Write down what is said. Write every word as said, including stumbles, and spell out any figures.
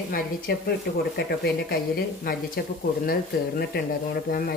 മല്ലിച്ചപ്പ് ഇട്ട് കൊടുക്കട്ടോ. അപ്പോൾ എന്റെ കയ്യിൽ മല്ലിച്ചപ്പ് കൂടുന്നത് തീർന്നിട്ടുണ്ട്. അതുകൊണ്ട് ഞാൻ.